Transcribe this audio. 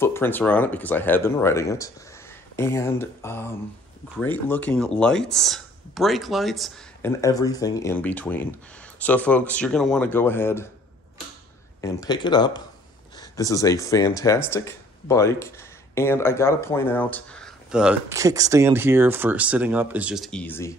Footprints are on it because I have been riding it. And great looking lights, brake lights, and everything in between. So folks, you're gonna wanna go ahead and pick it up. This is a fantastic bike. And I gotta point out, the kickstand here for sitting up is just easy.